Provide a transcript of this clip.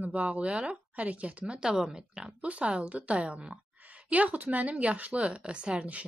Bağlayaraq hərəkətimə davam edirəm. Bu sayıldı dayanma. Yaxud mənim yaşlı sərnişinim.